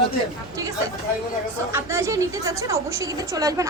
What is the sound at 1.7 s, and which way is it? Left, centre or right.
A woman's voice, centre.